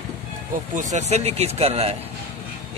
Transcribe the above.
वो पुसर से लीकेज कर रहा है।